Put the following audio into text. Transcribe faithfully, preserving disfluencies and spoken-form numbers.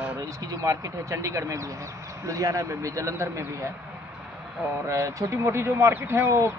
और इसकी जो मार्केट है चंडीगढ़ में भी है, लुधियाना में भी, जलंधर में भी है। और छोटी मोटी जो मार्केट है वो।